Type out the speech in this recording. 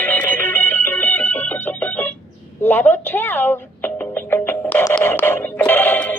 Level 12.